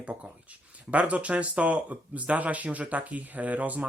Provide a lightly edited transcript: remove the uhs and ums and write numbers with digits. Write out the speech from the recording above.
Niepokoić. Bardzo często zdarza się, że taki rozmaz